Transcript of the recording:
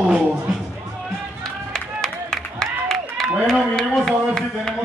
Bueno, miremos a ver si tenemos.